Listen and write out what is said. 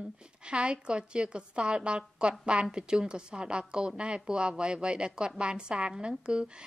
ហើយក៏ជាកុសលដល់គាត់បានបញ្ជូនកុសលដល់កូនដែរ ព្រោះអ្វីអ្វីដែលគាត់បានសាងហ្នឹងគឺ